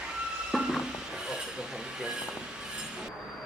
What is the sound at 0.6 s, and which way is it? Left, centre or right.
Music, centre.